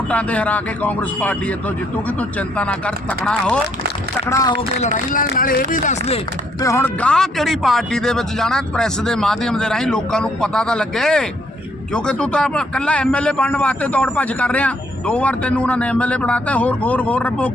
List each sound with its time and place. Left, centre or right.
0.1 s a man's voice: centre
5.1 s speech: left
6.6 s a man's voice: centre